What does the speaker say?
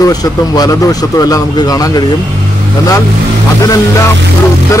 വശത്തും വലതുവശത്തും എല്ലാം നമുക്ക് കാണാൻ കഴിയും. എന്നാൽ അതിനെല്ലാം ഒരു ഉത്തരം.